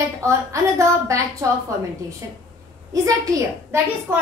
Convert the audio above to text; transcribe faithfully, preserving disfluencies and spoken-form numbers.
Or another batch of fermentation. Is that clear? That is called.